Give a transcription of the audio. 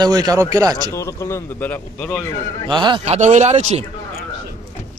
Ходовой korobkalarchi? To'g'ri qilindi, bir oy bo'ldi. Aha, ходовойлarichi?